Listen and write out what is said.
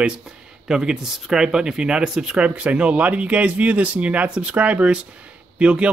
Don't forget the subscribe button if you're not a subscriber, because I know a lot of you guys view this and you're not subscribers. Feel guilty.